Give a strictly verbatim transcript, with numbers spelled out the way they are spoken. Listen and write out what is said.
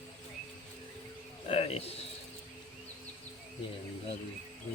എന്താ ഇത്?